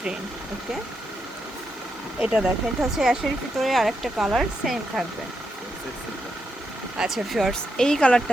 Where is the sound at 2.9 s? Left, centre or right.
Centre.